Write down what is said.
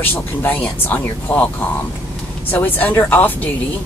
Personal conveyance on your Qualcomm. So it's under off duty.